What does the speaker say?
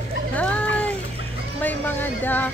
Ay, may mga duck.